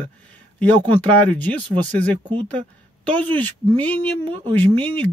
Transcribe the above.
E ao contrário disso, você executa todos os mini.